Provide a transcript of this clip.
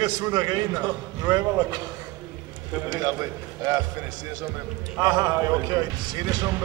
Es una reina nueva la. I gotta finish. See this? Aha, okay. See this?